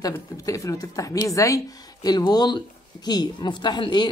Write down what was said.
انت بتقفل وتفتح بيه، زي ال wall key، مفتاح الايه؟